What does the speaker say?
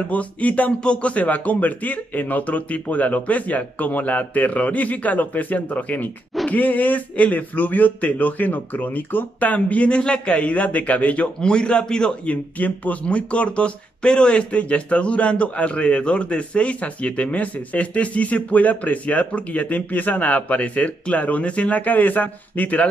Calvos y tampoco se va a convertir en otro tipo de alopecia, como la terrorífica alopecia androgénica. ¿Qué es el efluvio telógeno crónico? También es la caída de cabello muy rápido y en tiempos muy cortos, pero este ya está durando alrededor de 6 a 7 meses. Este sí se puede apreciar porque ya te empiezan a aparecer clarones en la cabeza, literal.